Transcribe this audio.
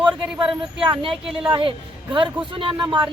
गोरगरिबांवरती अन्याय केलेला आहे. घर घुसून यांना मारले.